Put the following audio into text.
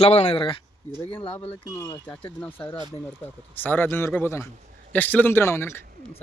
ಲಾಭ ಅಣ್ಣ ಇದ್ರಾಗ? ಇದ್ರಾಗೇನು ಲಾಭ ಅಲ್ಲಕ್ಕೆ ನಾವು ಅಷ್ಟೇ ದಿನ 1000 1500 ರೂಪಾಯಿ ಹಾಕೋತೀವಿ. 1000 1500 ರೂಪಾಯಿ ಬೋತಣ್ಣ. ಎಷ್ಟು ಚೀಲ ತುಂಬ್ತೀರಣ್ಣ ಒಂದು ದಿನಕ್ಕೆ?